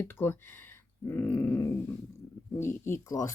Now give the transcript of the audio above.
Швидко і класно.